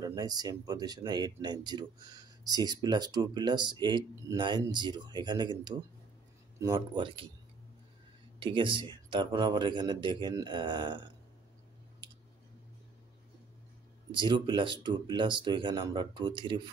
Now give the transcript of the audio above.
নাই, সেম পজিশনে 8 9 0, 6 plus 2 plus 8 9 0, এখানে কিন্তু not working, ঠিক আছে। তারপর আবার এখানে দেখেন 0 প্লাস 2 প্লাস, তো এখানে আমরা 2 3।